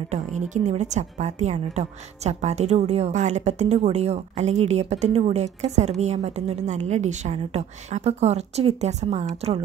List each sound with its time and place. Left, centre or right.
0.1 s a woman's voice: right